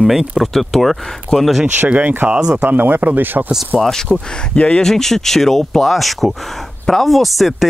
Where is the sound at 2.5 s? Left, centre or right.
Right.